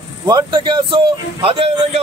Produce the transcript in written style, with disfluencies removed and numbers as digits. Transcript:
వంట గ్యాసు, అదేవిధంగా.